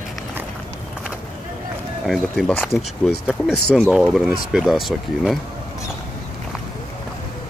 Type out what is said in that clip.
Ainda tem bastante coisa. Está começando a obra nesse pedaço aqui, né?